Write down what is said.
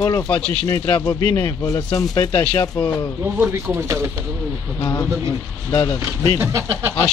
Acolo facem și noi treabă bine, vă lăsăm pete așa pe... Nu vorbi comentariul ăsta, că nu dă bine. Da, da, bine.